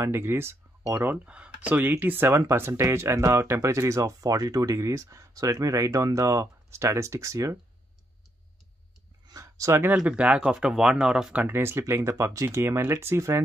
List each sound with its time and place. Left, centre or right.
0.0 s speech: right
1.1 s speech: centre
1.8 s speech: right
2.7 s speech: right
9.3 s a sound: right
10.0 s speech: centre
11.4 s speech: right